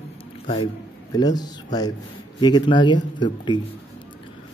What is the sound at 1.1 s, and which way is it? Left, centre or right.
A man's voice, centre.